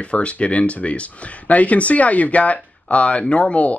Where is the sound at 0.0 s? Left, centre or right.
Left.